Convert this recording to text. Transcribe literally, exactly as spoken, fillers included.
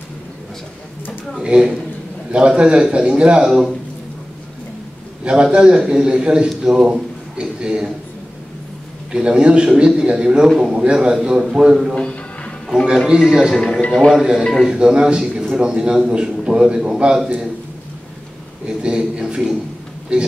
Eh, la batalla de Stalingrado, la batalla que el ejército, este, que la Unión Soviética libró como guerra de todo el pueblo, con guerrillas en la retaguardia del ejército nazi que fueron minando su poder de combate, este, en fin.